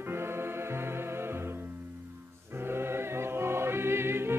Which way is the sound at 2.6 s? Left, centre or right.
Right.